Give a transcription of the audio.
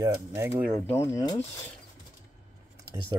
Got Magglio Ordonez is the